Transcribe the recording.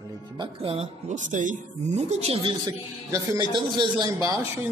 Olha que bacana, gostei. Nunca tinha visto isso aqui. Já filmei tantas vezes lá embaixo e